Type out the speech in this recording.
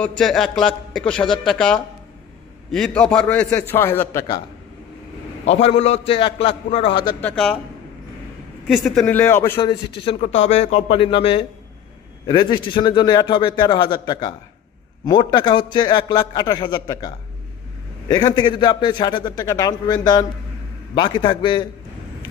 হচ্ছে 1,21,000 টাকা। ঈদ অফার রয়েছে 6,000 টাকা। অফার মূল্য হচ্ছে 1,15,000 টাকা। কিস্তিতে নিলে অবশ্যই রেজিস্ট্রেশন করতে হবে কোম্পানির নামে। রেজিস্ট্রেশনের জন্য অ্যাড হবে 13,000 টাকা। মোট টাকা হচ্ছে 1,28,000 টাকা। এখান থেকে যদি আপনি 60,000 টাকা ডাউন পেমেন্ট দেন, বাকি থাকবে।